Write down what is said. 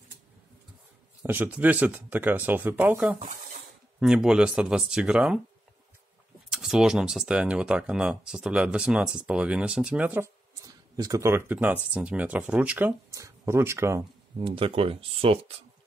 Значит, весит такая селфи-палка не более 120 грамм. В сложном состоянии вот так она составляет 18,5 сантиметров, из которых 15 сантиметров ручка. Ручка такой софт.